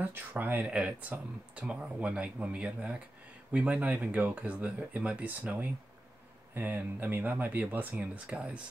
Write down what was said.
I'm gonna try and edit some tomorrow when we get back. We might not even go because it might be snowy, and I mean that might be a blessing in disguise.